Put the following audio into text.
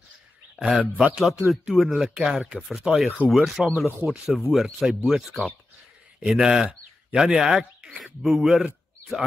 Wat laat hulle toe in hulle kerke? Verstaan jy? Gehoorsaam hulle God se woord, sy boodskap. En ja nee, ek behoort